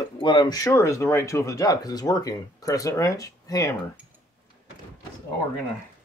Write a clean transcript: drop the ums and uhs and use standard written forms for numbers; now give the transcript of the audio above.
What I'm sure is the right tool for the job because it's working. Crescent wrench, hammer. So we're gonna